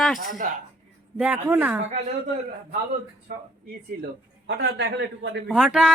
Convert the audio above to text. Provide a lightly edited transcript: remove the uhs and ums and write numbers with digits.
দেখো না, সকালেও তো ভালো ছিল, হঠাৎ দেখালো একটু পরে। হঠাৎ।